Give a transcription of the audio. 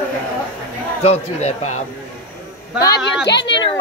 Don't do that, Bob. Bob, you're getting in her